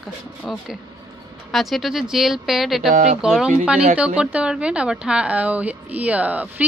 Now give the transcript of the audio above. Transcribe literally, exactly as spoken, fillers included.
ওকে, আচ্ছা, এটা হচ্ছে জেল প্যাড, এটা আপনি গরম পানিতেও করতে পারবেন, আবার ইয়া।